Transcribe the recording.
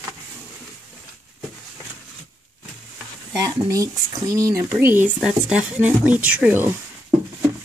That makes cleaning a breeze. That's definitely true.